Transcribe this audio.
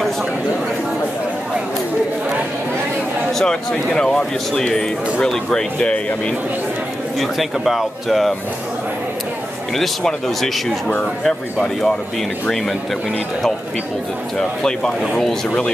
So it's, you know, obviously a really great day. I mean, you think about, you know, this is one of those issues where everybody ought to be in agreement that we need to help people that play by the rules, that really